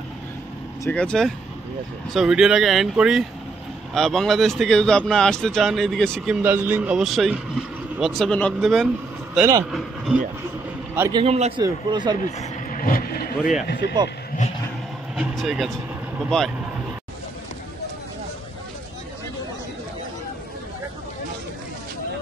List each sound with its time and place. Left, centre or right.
0.8 s speech: centre
11.0 s a man's voice: centre
12.4 s speech: left
13.4 s speech: centre
13.7 s speech: left
15.1 s speech: centre